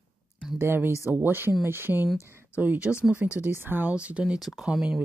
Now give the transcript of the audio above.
There is a washing machine. So you just move into this house. You don't need to come in with.